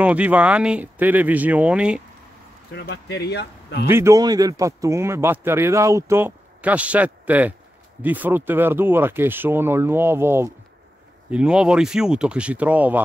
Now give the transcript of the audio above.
Sono divani, televisioni, c'è una batteria, bidoni del pattume, batterie d'auto, cassette di frutta e verdura che sono il nuovo rifiuto che si trova.